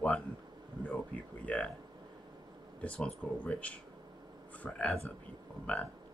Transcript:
1 mil, people. Yeah, this one's called Rich Forever, people, man.